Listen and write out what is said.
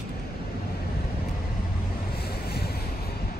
(no speech)